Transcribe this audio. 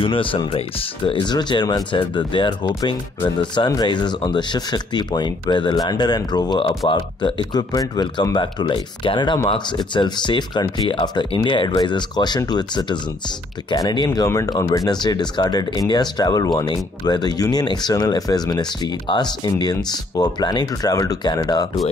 Lunar sunrise. The ISRO chairman said that they are hoping when the sun rises on the Shivshakti point where the lander and rover are parked, the equipment will come back to life. Canada marks itself safe country after India advises caution to its citizens. The Canadian government on Wednesday discarded India's travel warning, where the Union External Affairs Ministry asked Indians who are planning to travel to Canada to